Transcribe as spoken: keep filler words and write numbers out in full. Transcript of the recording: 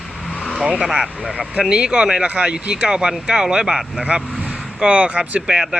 ท้องตลาดนะครับท่านนี้ก็ในราคาอยู่ที่ เก้าพันเก้าร้อย บาทนะครับ ก็ขับ สิบแปดนะ